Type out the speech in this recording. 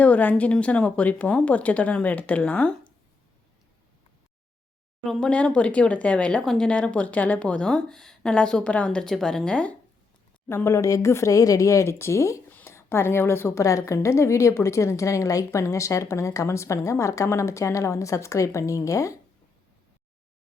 ஒரு 5 நிமிஷம் நம்ம பொரிப்போம். பொரிச்சத்தோடு நம்ம எடுத்துடலாம். ரொம்ப நேரம் பொரிக்க விட தேவையில்லை, கொஞ்சம் நேரம் பொரித்தாலே போதும். நல்லா சூப்பராக வந்துருச்சு பாருங்கள். நம்மளோட egg fry ready ஆகிடுச்சி. பாருங்கள் எவ்வளோ சூப்பராக இருக்குன்ட்டு. இந்த வீடியோ பிடிச்சிருந்துச்சுன்னா நீங்கள் லைக் பண்ணுங்கள், ஷேர் பண்ணுங்கள், கமெண்ட்ஸ் பண்ணுங்கள். மறக்காமல் நம்ம சேனலை வந்து சப்ஸ்கிரைப் பண்ணிங்க.